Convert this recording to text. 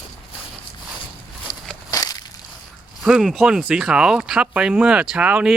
เพิ่งพ่นสีขาวทับไปเมื่อเช้านี้